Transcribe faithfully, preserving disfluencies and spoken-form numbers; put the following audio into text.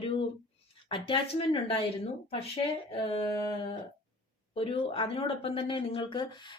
ഒരു അറ്റാച്ച്മെന്റ് ഉണ്ടായിരുന്നു. പക്ഷേ ഒരു അതിനോടൊപ്പം തന്നെ നിങ്ങൾക്ക്.